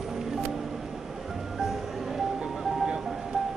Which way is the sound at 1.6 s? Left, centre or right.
Centre.